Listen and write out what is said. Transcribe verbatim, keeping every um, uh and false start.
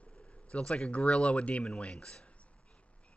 So it looks like a gorilla with demon wings.